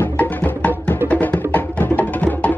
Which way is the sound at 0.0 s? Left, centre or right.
Centre.